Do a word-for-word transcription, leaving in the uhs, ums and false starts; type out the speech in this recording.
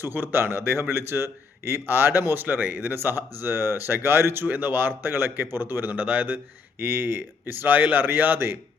സുഹൃത്താണ്. അദ്ദേഹം വിളിച്ച് ഈ ആഡം ഓസ്ലറെ ഇതിന് സഹ ശകാരിച്ചു എന്ന വാർത്തകളൊക്കെ പുറത്തു വരുന്നുണ്ട്. അതായത് ഈ ഇസ്രായേൽ അറിയാതെ.